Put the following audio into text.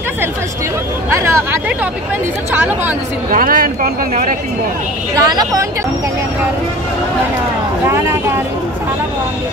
Self esteem అదే topic పైన తీసారు. చాలా బాగుంది cinema. Rana and Pawan Kalyan ఎవరు యాక్టింగ్ బాగుంది? రానా పవన్ కళ్యాణ్ గారు, మన రానా గారు చాలా బాగుంది.